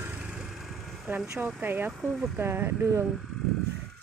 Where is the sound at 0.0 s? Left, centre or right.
Right.